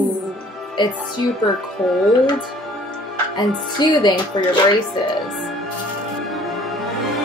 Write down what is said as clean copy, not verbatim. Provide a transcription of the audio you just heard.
It's super cold and soothing for your braces.